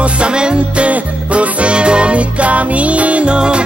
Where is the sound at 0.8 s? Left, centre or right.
Right.